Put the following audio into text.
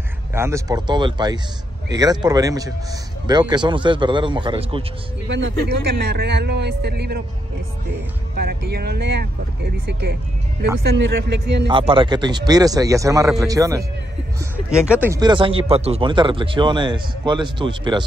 Andes por todo el país. Y gracias por venir, muchachos. Veo que son ustedes verdaderos mojarrescuchas. Y bueno, te digo que me regaló este libro para que yo lo lea, porque dice que le gustan mis reflexiones. Ah, para que te inspires y hacer más reflexiones. Sí. ¿Y en qué te inspiras, Angie, para tus bonitas reflexiones? ¿Cuál es tu inspiración?